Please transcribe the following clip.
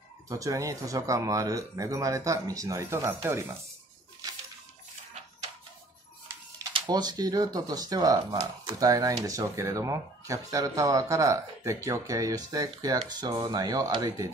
途中に図書館もある恵まれた道のりとなっております。公式ルートとしては、歌えないんでしょうけれども、キャピタルタワーからデッキを経由して区役所内を歩いてい